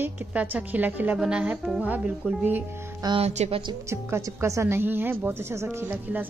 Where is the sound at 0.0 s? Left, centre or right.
Centre.